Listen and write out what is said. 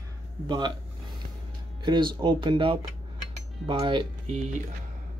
But it is opened up by the